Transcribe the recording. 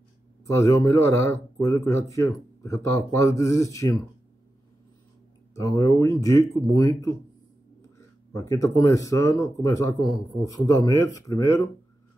Fazer eu melhorar, coisa que eu já estava quase desistindo. Então eu indico muito para quem está começando, começar com os fundamentos primeiro.